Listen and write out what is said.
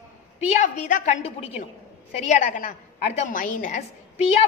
P of B தான் கண்டுபிடிக்கணும். சரியாடா கண்ணா? அடுத்த minus P of.